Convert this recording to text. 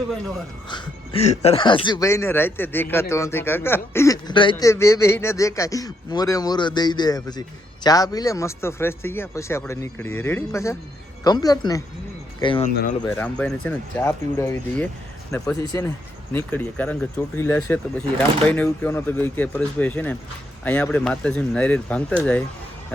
રાજુભાઈ ને રાતે દેખાતો નથી કાકા, રાતે બે બે ને દેખાય, મોરે મોરો દઈ દે. પછી ચા પી લે, મસ્ત ફ્રેશ થઈ ગયા, પછી આપણે નીકળીએ. રેડી પાછા કમ્પ્લીટ ને? કઈ વાંધો ન. હાલો ભાઈ, રામભાઈને છે ને ચા પીવડાવી દઈએ ને પછી છે ને નીકળીએ, કારણ કે ચોટી લેશે તો પછી રામભાઈને એવું કહેવાનું તો કે પરેશભાઈ છે ને અહીંયા આપણે માતાજીનું નારિયેળ ભાંગતા જાય.